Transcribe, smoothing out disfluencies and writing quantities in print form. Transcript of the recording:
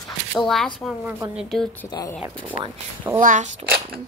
The last one we're going to do today, everyone. The last one.